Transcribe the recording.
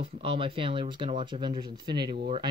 All my family was going to watch Avengers Infinity War. I